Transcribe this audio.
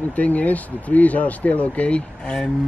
Thing is, the trees are still okay.